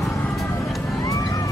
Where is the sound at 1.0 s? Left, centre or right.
Left.